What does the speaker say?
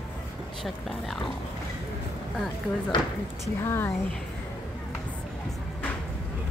Check that out. That goes up pretty high.